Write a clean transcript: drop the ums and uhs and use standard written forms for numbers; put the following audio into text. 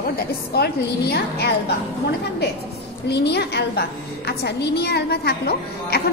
That is called linea alba. মনে থাকবে? লিনিয়া Alba. আচ্ছা, লিনিয়া অ্যালবা থাকলো। এখন।